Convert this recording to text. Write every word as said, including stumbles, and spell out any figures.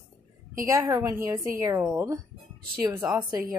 He got her when he was a year old. She was also a year